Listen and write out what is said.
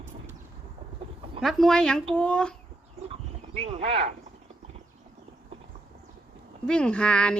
หลักหน่วยหยังปู วิ่งห้า วิ่งหาน